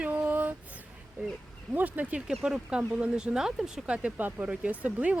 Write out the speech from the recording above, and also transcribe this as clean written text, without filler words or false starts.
Що можна тільки парубкам було неженатим шукати папороті, особливо.